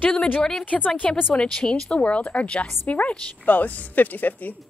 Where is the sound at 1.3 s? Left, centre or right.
Centre.